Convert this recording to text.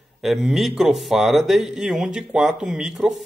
microfarad e um de 4 microfarad.